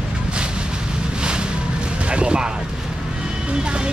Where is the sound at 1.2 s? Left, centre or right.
Right.